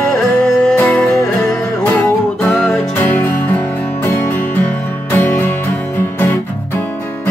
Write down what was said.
Удачи.